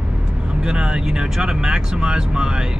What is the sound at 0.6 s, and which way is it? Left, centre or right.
Speech, right.